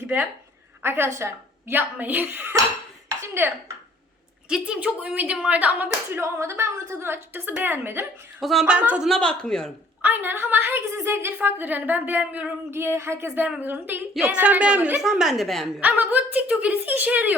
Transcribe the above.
Gibi. Arkadaşlar, yapmayın. Şimdi ciddiyim, çok ümidim vardı ama bir türlü olmadı. Ben bunun tadını açıkçası beğenmedim. O zaman ben tadına bakmıyorum. Aynen, ama herkesin zevkleri farklıdır. Yani ben beğenmiyorum diye herkes beğenmemek zorunda değil. Yok, sen Beğenenler de olabilir. beğenmiyorsan ben de beğenmiyorum. Ama bu TikTok hilesi işe yarıyor.